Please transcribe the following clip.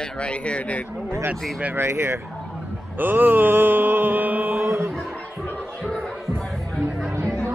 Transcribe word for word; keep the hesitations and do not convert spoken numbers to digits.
Right here, dude. I got the event right here. Oh.